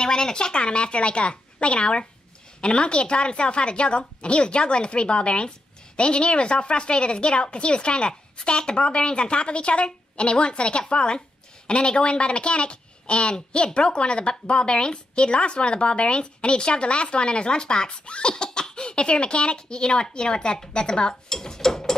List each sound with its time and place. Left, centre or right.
0.0 s speech: left
21.3 s mechanisms: centre